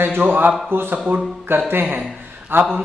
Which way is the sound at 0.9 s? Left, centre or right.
Right.